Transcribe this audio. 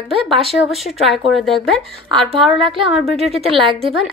বাসায় অবশ্যই ট্রাই করে দেখবেন। আর ভালো লাগলে আমার ভিডিওটিতে লাইক দিবেন।